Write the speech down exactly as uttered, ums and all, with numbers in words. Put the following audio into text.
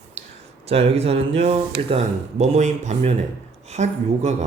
자, 여기서는요, 일단 뭐뭐인 반면에 hot yoga가.